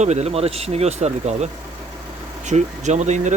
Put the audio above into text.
Edelim. Araç içini gösterdik abi. Şu camı da indirelim.